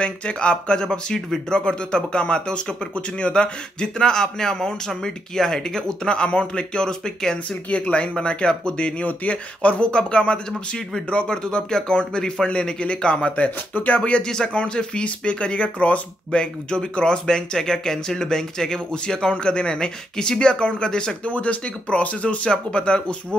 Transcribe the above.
Bank cheque आपका जब आप सीट विड्रॉ करते हो तब काम आता है, उसके ऊपर कुछ नहीं होता। जितना आपने अमाउंट सबमिट किया है, ठीक है, उतना अमाउंट लिख के और उस पर कैंसिल की एक लाइन बना के आपको देनी होती है। और वो कब काम आता है, जब आप सीट विड्रॉ करते हो तो आपके अकाउंट में रिफंड लेने के लिए काम आता है। तो क्या भैया जिस अकाउंट से फीस पे करिएगा, क्रॉस बैंक जो भी cross bank cheque या cancelled bank cheque है वो उसी अकाउंट का देना है? नहीं, किसी भी अकाउंट का दे सकते हो। वो जस्ट एक प्रोसेस है, उससे आपको पता, उस वो।